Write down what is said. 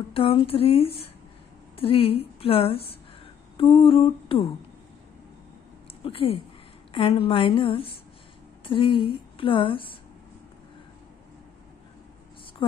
Term 3 is 3 plus 2 root 2, okay, and minus 3 plus square.